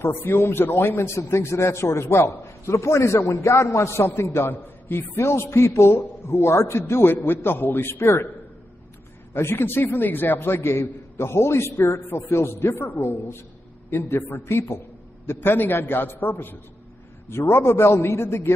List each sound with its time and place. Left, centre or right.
0.0 s a man's voice: left
4.2 s a man's voice: left
5.2 s a man's voice: left
6.9 s a man's voice: left
7.9 s a man's voice: left
9.3 s a man's voice: left
17.3 s a man's voice: left